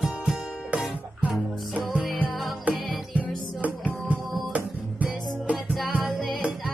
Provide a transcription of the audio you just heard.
I'm so young and you're so old. This, my darling.